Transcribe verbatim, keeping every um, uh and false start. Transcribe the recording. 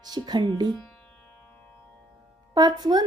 शिखंडी. पाचवं.